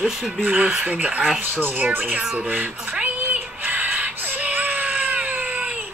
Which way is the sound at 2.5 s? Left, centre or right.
Right.